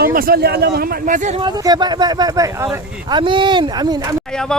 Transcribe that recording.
Allahumma salli ala Muhammad. Masih, masih. Okey, baik, baik, baik, baik. Alright. Amin, amin, amin. Ya.